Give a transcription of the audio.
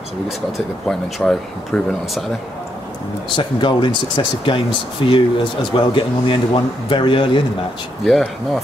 So we just got to take the point and try improving it on Saturday. Second goal in successive games for you as well, getting on the end of one very early in the match. Yeah, no, I